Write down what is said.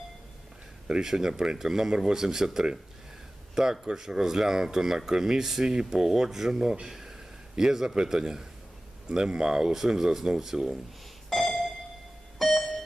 Рішення прийнято. Номер 83. Також розглянуто на комісії, погоджено. Є запитання? Нема. Голосуємо за основу, в цілому.